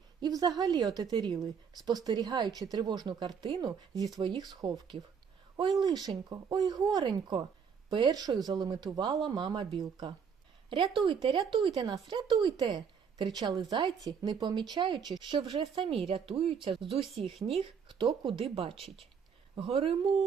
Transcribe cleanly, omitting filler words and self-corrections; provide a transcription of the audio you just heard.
і взагалі отетеріли, спостерігаючи тривожну картину зі своїх сховків. Ой, лишенько, ой, горенько! Першою залеметувала мама білка. Рятуйте, рятуйте нас, рятуйте! Кричали зайці, не помічаючи, що вже самі рятуються з усіх ніг, хто куди бачить. Горимо!